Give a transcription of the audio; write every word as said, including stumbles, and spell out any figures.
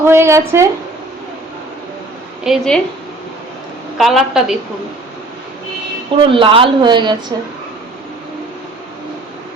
হয়ে গেছে। এই যে কালারটা দেখুন, পুরো লাল হয়ে গেছে।